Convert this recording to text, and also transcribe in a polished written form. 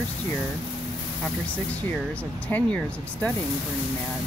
First year, after 6 years of 10 years of studying Burning Man.